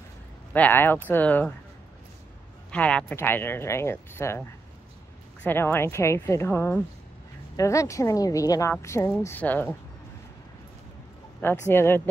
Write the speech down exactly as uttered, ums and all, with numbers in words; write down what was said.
But I also had appetizers, right? So, 'cause I don't wanna carry food home. There wasn't too many vegan options, so that's the other thing.